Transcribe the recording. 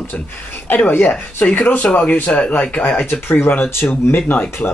Anyway, yeah. So you could also argue it's a pre-runner to Midnight Club.